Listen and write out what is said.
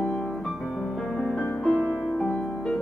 (no speech)